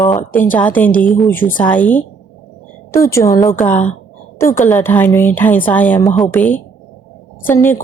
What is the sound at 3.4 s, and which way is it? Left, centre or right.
A woman's voice, centre.